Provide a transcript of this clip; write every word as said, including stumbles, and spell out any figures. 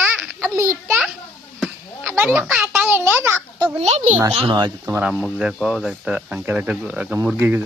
মিটা আবার কাটা গেলে রক্তগুলো। না শোনো, হয়তো তোমার আম্মুকে যা কও যে একটা আঙ্কেল একটা একটা মুরগি।